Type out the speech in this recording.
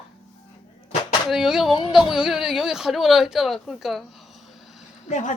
그래, 여기를 먹는다고 여기 가져오라 했잖아. 그러니까. 내.